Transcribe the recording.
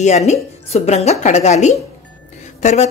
బియ్యాన్ని శుభ్రంగా కడగాలి. తర్వాత